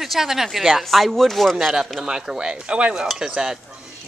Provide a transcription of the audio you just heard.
Tell them how good it is. I would warm that up in the microwave. Oh, I will. Because that.